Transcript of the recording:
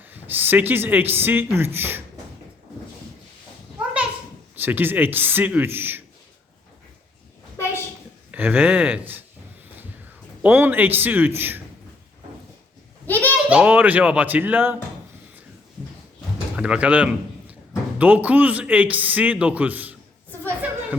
8 eksi 3. 15. 8 eksi 3. 5. Evet. 10 eksi 3. 7. Doğru cevap Atilla. Hadi bakalım. 9 eksi 9. 0. 0.